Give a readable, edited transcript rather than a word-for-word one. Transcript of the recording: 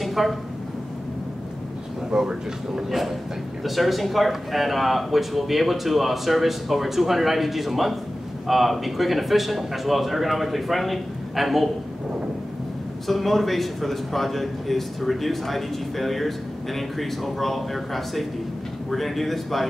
Cart. Just move over just a little bit, thank you. The servicing cart, and which will be able to service over 200 IDGs a month, be quick and efficient, as well as ergonomically friendly and mobile. So the motivation for this project is to reduce IDG failures and increase overall aircraft safety. We're going to do this by